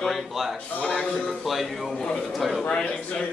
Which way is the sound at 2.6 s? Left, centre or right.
Left.